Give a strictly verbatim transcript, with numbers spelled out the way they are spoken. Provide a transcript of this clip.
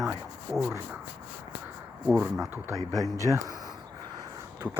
Urna. Urna tutaj będzie. Tutaj.